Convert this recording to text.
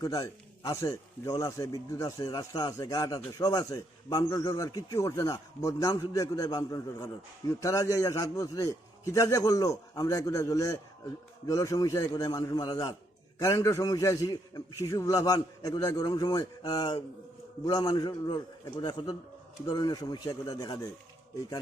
কোথায় আছে, জল আছে, বিদ্যুৎ আছে, রাস্তা আছে, ঘাট আছে, সব আছে। বামফ্রন্ট সরকার কিচ্ছু করছে না, বদনাম শুধু কোথায় বামফ্রন্ট সরকারের। কিন্তু তারা যে ইয়া 7 বছরে কিতা যে করলো, আমরা কোথায় জল সমস্যায় কোথায় মানুষ মারা যাত, কারেন্টের সমস্যায় শিশু বুলাফান একোটায় গরম সময় বুড়া মানুষের একোটায় কত ধরনের সমস্যা একোটায় দেখা দেয়। এই।